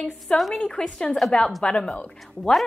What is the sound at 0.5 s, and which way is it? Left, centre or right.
Speech, left.